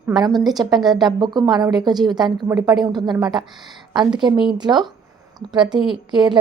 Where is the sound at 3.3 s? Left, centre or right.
Centre.